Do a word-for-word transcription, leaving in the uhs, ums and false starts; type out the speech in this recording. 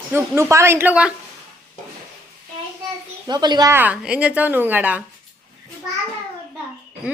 నువ్వు నువ్వు పారా ఇంట్లో వా, లోపలి వా. ఏం చేస్తావు నువ్వు గాడా?